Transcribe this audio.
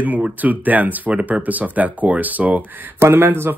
More too dense for the purpose of that course. So Fundamentals of